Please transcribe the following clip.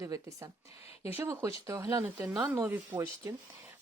Дивитися. Якщо ви хочете оглянути на Новій пошті,